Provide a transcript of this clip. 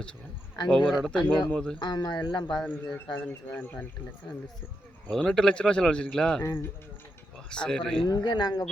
ஒவ்வொரு இடத்துக்கும் போகும்போது. ஆமாம், எல்லாம் 15 15 18 லட்சம் வந்துருச்சு. 18 லட்ச ரூபா செலவழிச்சிருக்கீங்களா? ஆமாம். சரி. அப்புறம் இங்கே நாங்கள்.